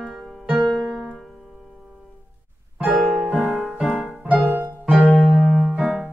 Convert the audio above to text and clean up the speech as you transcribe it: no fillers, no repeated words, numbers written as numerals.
(no speech)